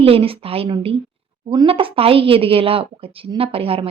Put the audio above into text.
లేని స్థాయి నుండి ఉన్నత స్థాయికి ఎదిగేలా ఒక చిన్న పరిహారం.